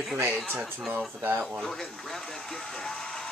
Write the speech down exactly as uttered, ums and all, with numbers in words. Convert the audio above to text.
You can wait until tomorrow for that one. Go ahead and grab that gift bag.